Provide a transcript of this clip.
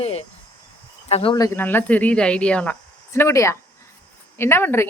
தங்க பிள்ளைக்கு நல்லா தெரியுது ஐடியாலாம். சின்ன குட்டியா என்ன பண்ணுறீங்க?